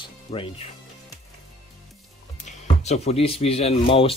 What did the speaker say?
range. So for this reason, most